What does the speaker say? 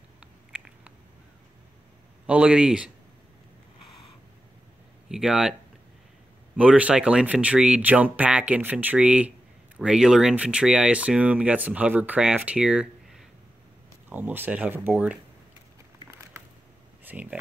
Oh, look at these. You got motorcycle infantry, jump pack infantry, regular infantry, I assume. You got some hovercraft here. Almost said hoverboard. Same back.